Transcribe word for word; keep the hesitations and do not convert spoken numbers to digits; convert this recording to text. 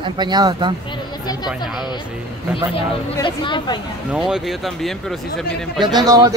Empañado está. Pero yo sí empañado, sí. Está empañado. No, es que yo también, pero sí se mira empañado. Yo tengo ojos de